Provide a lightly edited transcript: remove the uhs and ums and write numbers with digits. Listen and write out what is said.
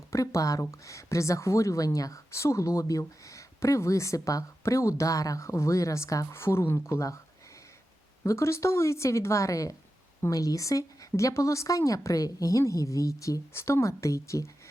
Припарок, при захворюваннях суглобів, при висипах, при ударах, виразках, фурункулах. Використовуються відвари меліси для полоскання при гінгівіті, стоматиті.